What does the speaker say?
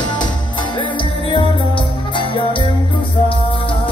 De medio ya bien cruzada.